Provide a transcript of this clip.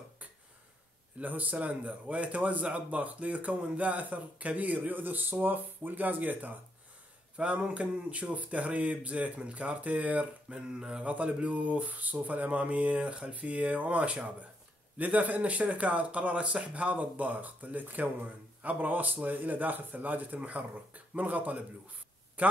اللي هو السلندر، ويتوزع الضغط ليكون ذا أثر كبير يؤذي الصوف والجازجيتات. فممكن نشوف تهريب زيت من الكارتير، من غطا البلوف، الصوفة الأمامية، الخلفية وما شابه. لذا فإن الشركات قررت سحب هذا الضغط اللي تكون عبر وصله إلى داخل ثلاجة المحرك من غطا البلوف.